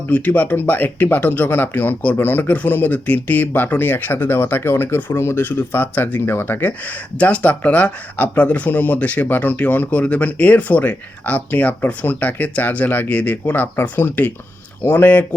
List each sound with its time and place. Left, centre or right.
0.1 s speech: left